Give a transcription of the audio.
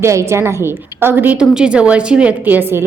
द्यायच्या नाही. अगदी तुमची जवळची व्यक्ती असेल.